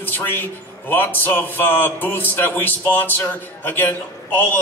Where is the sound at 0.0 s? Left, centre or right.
Left.